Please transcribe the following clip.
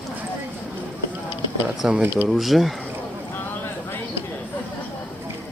Wracamy do Róży.